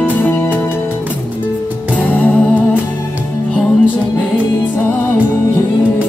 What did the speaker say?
啊，看着你走遠。